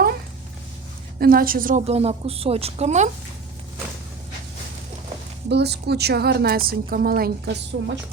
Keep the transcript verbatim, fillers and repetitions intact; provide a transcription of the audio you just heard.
Неначе зроблена кусочками. Блискуча, гарнесенька маленька сумочка.